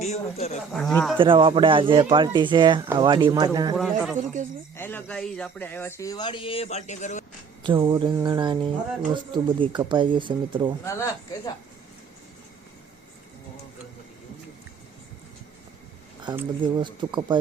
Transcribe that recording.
મિત્ર, આપણે આજે પાર્ટી છે આ વાડીમાં. હેલો ગાઈઝ, આપણે આવ્યા છીએ વાડીએ પાર્ટી કરવા. જો, રીંગણાની વસ્તુ બધી કપાઈ ગઈ છે મિત્રો. આ બધી વસ્તુ કપાઈ.